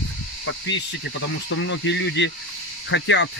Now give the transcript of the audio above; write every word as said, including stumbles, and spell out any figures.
Подписчики, потому что многие люди хотят.